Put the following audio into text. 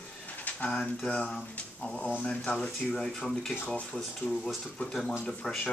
And our mentality right from the kickoff was to put them under pressure.